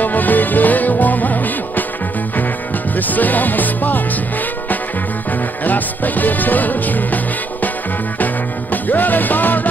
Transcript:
A big leg woman. They say I'm a sponsor, and I expect they tell the truth. Girl, it's all right.